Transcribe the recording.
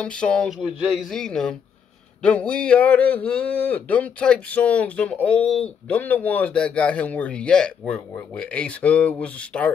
Them songs with Jay-Z and them We Are the Hood, them type songs, them old, them the ones that got him where he at, where Ace Hood was